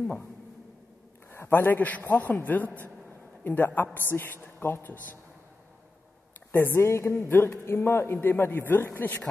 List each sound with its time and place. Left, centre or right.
1.3 s a man's voice: left
3.1 s a sound: left
4.2 s a man's voice: left
6.5 s a woman's voice: left